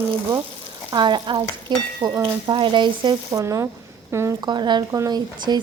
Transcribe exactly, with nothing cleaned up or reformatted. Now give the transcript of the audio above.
নিব। আর আজকে ফ্রায়েড রাইসের কোনো করার কোনো ইচ্ছেই।